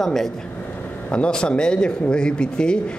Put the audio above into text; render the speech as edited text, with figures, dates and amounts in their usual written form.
Média. A nossa média, como eu repeti,